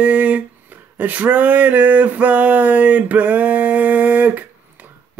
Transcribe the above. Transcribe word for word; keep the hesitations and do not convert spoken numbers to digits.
I try to fight back.